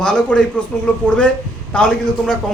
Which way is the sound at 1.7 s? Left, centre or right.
Centre.